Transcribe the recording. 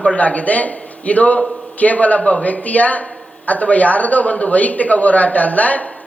ಕೊಳ್ಳಲಾಗಿದೆ. ಇದು ಕೇವಲ ಒಬ್ಬ ವ್ಯಕ್ತಿಯ ಅಥವಾ ಯಾರದೋ ಒಂದು ವೈಯಕ್ತಿಕ ಹೋರಾಟ ಅಲ್ಲ.